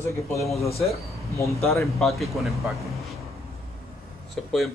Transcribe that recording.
Que podemos hacer, montar empaque con empaque. Se pueden